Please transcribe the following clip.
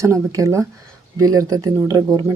ಅದಕ್ಕೆಲ್ಲ ಬಿಲ್ ಇರ್ತೈತಿ ನೋಡ್ರಿ ಗೌರ್ಮೆಂಟ್.